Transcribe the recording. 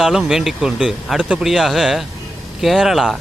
வேண்டிக் கொண்டு, அடுத்தபடியாக கேரளா.